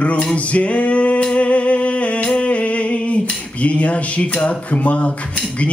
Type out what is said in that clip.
Друзей, пьянящий как мак.